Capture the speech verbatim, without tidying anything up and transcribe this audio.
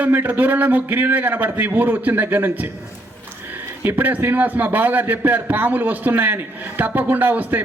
Kilometre దూరంలో మీకు greenery కనబడుతుంది ఈ ఊరు వచ్చిన దగ్గర నుంచి. ఇప్పుడే శ్రీనివాస్ మా బావగారు చెప్పారు పాములు వస్తున్నాయని. తప్పకుండా వస్తాయి.